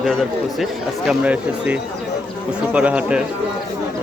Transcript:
2025। আজকে আমরা এসেছি পশুপাড়া হাটের।